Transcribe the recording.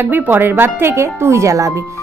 রাখবি, পরের বার থেকে তুই জ্বালাবি।